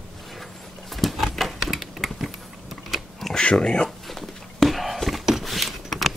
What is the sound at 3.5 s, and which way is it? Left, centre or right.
Speech, left.